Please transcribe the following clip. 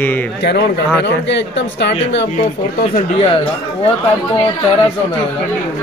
Cannon का, cannon के एकदम स्टार्टिंग में आपको 4000D आएगा, वो तो आपको 1300 में आएगा।